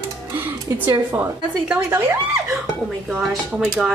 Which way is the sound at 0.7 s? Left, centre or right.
Right.